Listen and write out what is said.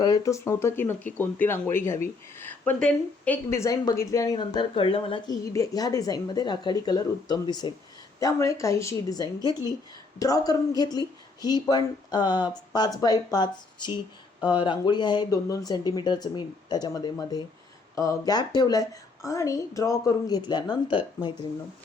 कळतच नव्हतं की नक्की कोणती रांगोळी घ्यावी. पण ते एक डिझाईन बघितली आणि नंतर कळलं मला की ह्या डिझाईनमध्ये राखाडी कलर उत्तम दिसेल. त्यामुळे काहीशी डिझाईन घेतली, ड्रॉ करून घेतली. ही पण 5 बाय 5ची रांगोळी आहे. 2-2 सेंटीमीटरचं मी त्याच्यामध्ये मध्ये गॅप ठेवला आहे आणि ड्रॉ करून घेतल्यानंतर मैत्रिणींनो.